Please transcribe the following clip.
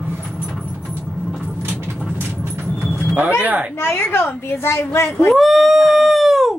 Okay. Now you're going because I went like Woo!